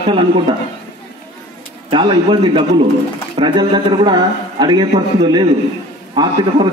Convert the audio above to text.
లక్షలు అనుకుంటా. చాలా ఇబ్బంది డబ్బులు, ప్రజల దగ్గర కూడా అడిగే పరిస్థితి లేదు, ఆర్థిక పరిస్థితి.